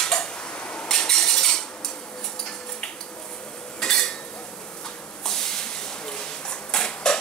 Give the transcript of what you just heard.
(no speech)